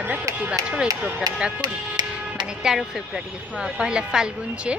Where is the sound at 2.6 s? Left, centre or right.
Centre.